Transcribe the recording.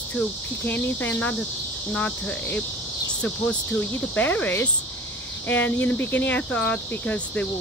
To pick anything, not supposed to eat berries. And in the beginning I thought because the